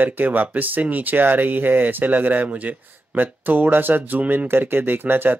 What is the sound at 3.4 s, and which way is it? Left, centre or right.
Speech, right.